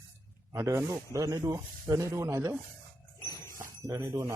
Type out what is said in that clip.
เอาเดินลูกเดินให้ดู เดินให้ดูหน่อยเร็ว เดินให้ดูหน่อย